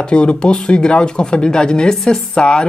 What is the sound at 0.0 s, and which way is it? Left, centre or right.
Speech, left.